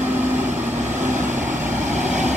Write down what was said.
(no speech)